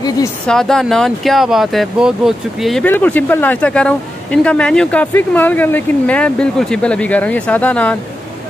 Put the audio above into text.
जी सादा नान, क्या बात है, बहुत बहुत शुक्रिया। ये बिल्कुल सिंपल नाश्ता कर रहा हूँ, इनका मेन्यू काफ़ी कमाल का, लेकिन मैं बिल्कुल सिंपल अभी कर रहा हूँ। ये सादा नान।